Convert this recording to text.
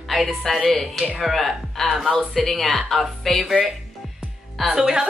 I decided to hit her up. I was sitting at our favorite. So we have